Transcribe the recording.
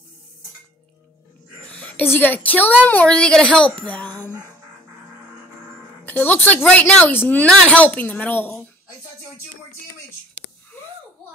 Is he gonna kill them or is he gonna help them? 'Cause it looks like right now he's not helping them at all. I thought they would do more damage.